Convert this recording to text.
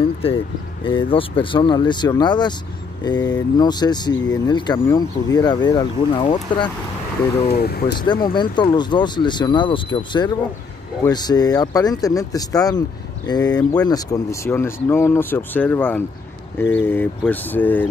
Dos personas lesionadas. No sé si en el camión pudiera haber alguna otra, pero pues de momento los dos lesionados que observo, pues aparentemente están en buenas condiciones, no se observan pues.